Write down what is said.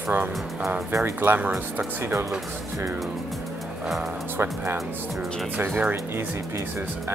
From very glamorous tuxedo looks to sweatpants to, let's say, very easy pieces.